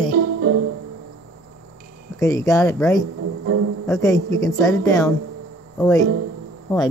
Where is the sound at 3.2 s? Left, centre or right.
Right.